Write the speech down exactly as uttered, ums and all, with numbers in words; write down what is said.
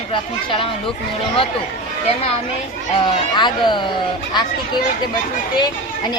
પ્રાથમિક શાળામાં લોકમેળો હતો, તેમાં અમે અ, આગ આગથી કેવી રીતે બચવું તે અને.